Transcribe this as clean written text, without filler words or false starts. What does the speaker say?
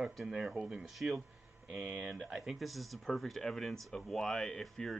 Tucked in there holding the shield. And I think this is the perfect evidence of why if you're